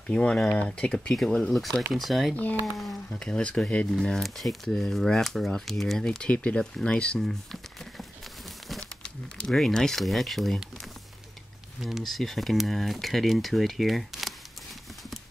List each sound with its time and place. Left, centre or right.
0.0 s speech: left; by 2.3 s centre
3.1 s speech: centre
4.0 s speech: centre
9.5 s speech: centre
11.8 s speech: centre